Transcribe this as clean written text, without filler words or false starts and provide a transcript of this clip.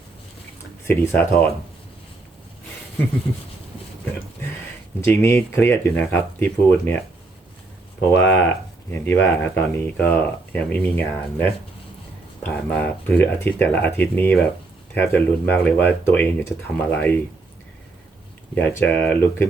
สิริสาธร จริงๆนี่เครียดอยู่นะครับที่พูดเนี่ย เพราะว่าอย่างที่ว่าตอนนี้ก็ยังไม่มีงานนะ ผ่านมาคืออาทิตย์แต่ละอาทิตย์นี่แบบแทบจะลุ้นมากเลยว่าตัวเองอยากจะทำอะไร อยากจะลุกขึ้น